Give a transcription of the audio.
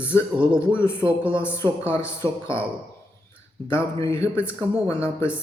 З головою сокола Сокар Сокал. Давньоєгипетська мова, напис.